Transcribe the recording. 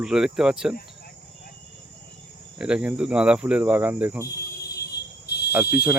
দেখতে পাচ্ছেন, এটা কিন্তু গাঁদা ফুলের বাগান দেখুন। আর পিছনে।